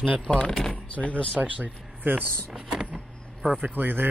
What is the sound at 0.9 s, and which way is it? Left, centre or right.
Speech, left.